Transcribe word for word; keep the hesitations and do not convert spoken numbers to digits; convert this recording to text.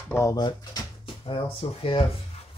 walnut. I also have